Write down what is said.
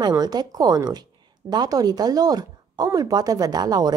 Mai multe conuri. Datorită lor, omul poate vedea la o